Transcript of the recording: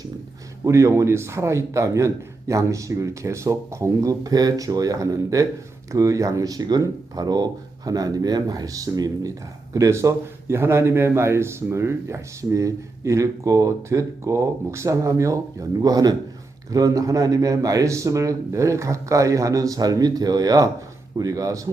우리 영혼이 살아있다면 양식을 계속 공급해 주어야 하는데 그 양식은 바로 하나님의 말씀입니다. 그래서 이 하나님의 말씀을 열심히 읽고 듣고 묵상하며 연구하는 그런 하나님의 말씀을 늘 가까이 하는 삶이 되어야 우리가